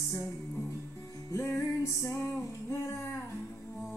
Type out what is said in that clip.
Some more, learn some, but I.